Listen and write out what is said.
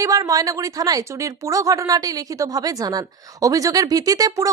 শনিবার ময়নাগুড়ি থানায় চুরির পুরো ঘটনাটি লিখিতভাবে জানান। অভিযোগের ভিত্তিতে পুরো